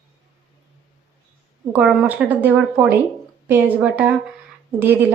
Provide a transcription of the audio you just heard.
গরম মশলাটা দেওয়ার পরেই পেঁয়াজ বাটা দিয়ে দিলাম।